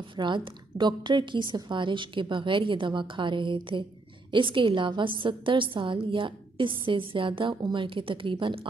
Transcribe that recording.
अफराद डॉक्टर की सिफारिश के बगैर ये दवा खा रहे थे। इसके अलावा 70 साल या इससे ज़्यादा उम्र के तकरीबन।